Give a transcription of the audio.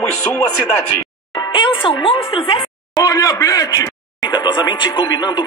Sua cidade. Eu sou Monstros S. Olha, Beth! Cuidadosamente combinando.